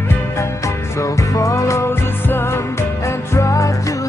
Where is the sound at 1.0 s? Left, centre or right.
Left.